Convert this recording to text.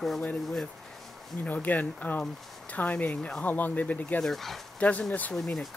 Correlated with, you know, again, timing, how long they've been together. Doesn't necessarily mean it.